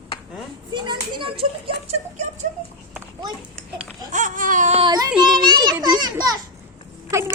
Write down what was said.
Sinem, Sinem, çabuk yap, çabuk yap, çabuk. Oy. Aa, Sinem'inki de düştü. Dur. Hadi.